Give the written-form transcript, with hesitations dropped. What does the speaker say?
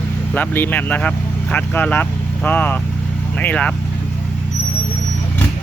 รับ remap นะครับ คลัตช์ก็รับท่อไม่รับ